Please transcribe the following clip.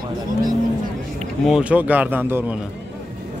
Молчо гардандор мана.